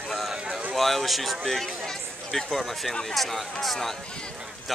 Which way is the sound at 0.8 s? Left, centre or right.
Centre.